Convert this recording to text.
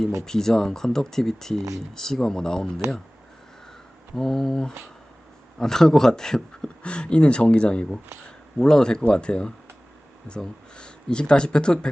뭐 비저항, 컨덕티비티, C가 뭐 나오는데요. 안 나올 것 같아요. E는 전기장이고 몰라도 될 것 같아요. 그래서 20 다시